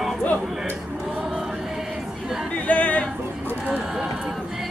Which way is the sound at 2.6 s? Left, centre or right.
Left.